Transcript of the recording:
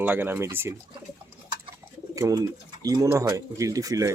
লাগে না মেডিসিন, কেমন মনে হয়, গিলটি ফিল হয়।